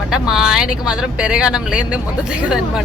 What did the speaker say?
మా ఆయనకి మాత్రం పెరగనం లేనిదే ముద్ద దిగదనమాట.